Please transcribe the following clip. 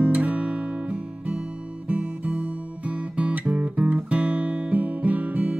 (no speech)